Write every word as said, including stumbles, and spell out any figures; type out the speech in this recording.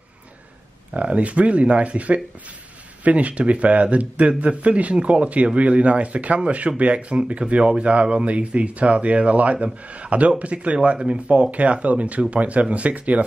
Uh, and it's really nicely fit, finished, to be fair. The, the, the finishing quality are really nice. The camera should be excellent because they always are on these, these Tarsiers. I like them. I don't particularly like them in four K. I film in two point seven sixty and I